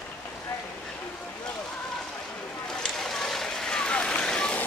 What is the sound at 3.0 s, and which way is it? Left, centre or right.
Vehicle, centre.